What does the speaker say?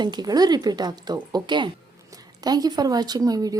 ಸಂಖ್ಯೆಗಳು repeat ಆಗ್ತವೆ. Okay, thank you for watching my video.